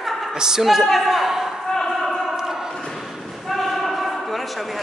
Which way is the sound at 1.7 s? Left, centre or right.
Centre.